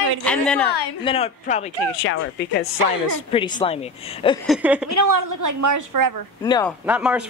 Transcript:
And then I would probably take a shower because slime is pretty slimy. We don't want to look like Mars forever. No, not Mars.